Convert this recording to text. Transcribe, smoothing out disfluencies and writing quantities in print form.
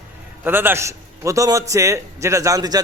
তা দাদা, প্রথম হচ্ছে যেটা জানতে।